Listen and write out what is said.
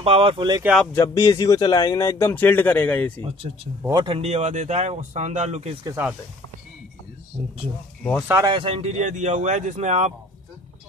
Powerful है कि आप जब भी एसी को चलाएंगे ना एकदम चिल्ड करेगा एसी। अच्छा। बहुत ठंडी हवा देता है और शानदार लुक इसके साथ है। अच्छा। बहुत सारा ऐसा इंटीरियर दिया हुआ है जिसमें आप।